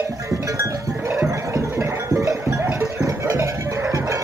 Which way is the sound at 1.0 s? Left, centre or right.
Right.